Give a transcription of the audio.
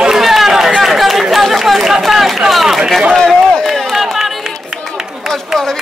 Che ha organizzato questa festa! Pasquale.